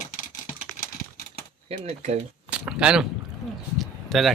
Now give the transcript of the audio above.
કેમ નથી ખાવી? કાનું? જરા.